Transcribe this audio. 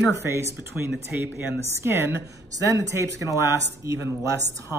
Interface between the tape and the skin. So then the tape's gonna last even less time.